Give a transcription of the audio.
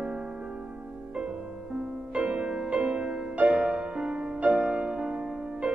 (no speech)